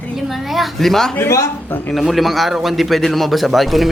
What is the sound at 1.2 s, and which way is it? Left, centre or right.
Speech, left.